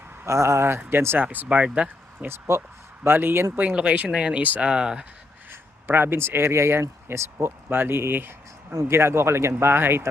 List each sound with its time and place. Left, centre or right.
0.3 s speech: right
1.2 s speech: right
2.2 s speech: right
3.5 s speech: right
4.4 s speech: right
4.7 s speech: centre
5.5 s speech: right